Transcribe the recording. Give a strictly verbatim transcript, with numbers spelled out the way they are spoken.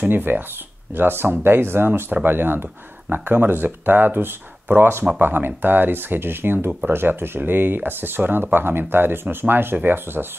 Universo. Já são dez anos trabalhando na Câmara dos Deputados, próximo a parlamentares, redigindo projetos de lei, assessorando parlamentares nos mais diversos assuntos.